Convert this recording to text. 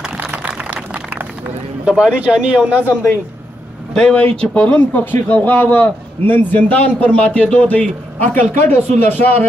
د باري جاني یو نظم دی، دی وایي چې پرون پکښې غوغا وه، نن زندان پر ماتېدو دی، عقل کډه سو له ښاره.